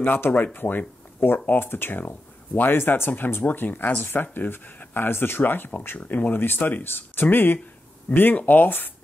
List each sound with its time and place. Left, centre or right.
0.3 s speech: left